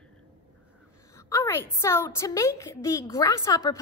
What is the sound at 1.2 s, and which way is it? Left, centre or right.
A woman's voice, centre.